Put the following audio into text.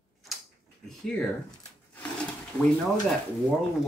Here, we know that World